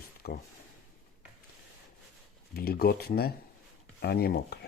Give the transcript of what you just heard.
Wszystko wilgotne, a nie mokre.